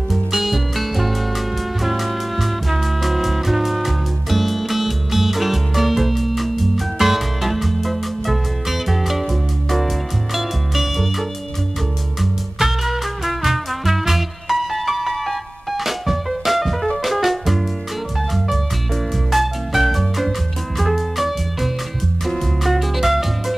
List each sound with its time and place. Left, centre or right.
0.1 s music: centre
19.3 s music: centre